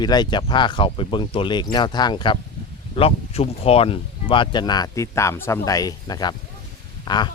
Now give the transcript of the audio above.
วิไลจะพาเข้าไปเบิ่งตัวเลขแนวทางครับ ล็อกชุมพรว่าจะนาติดตามซ้ำใดนะครับ อ่ะ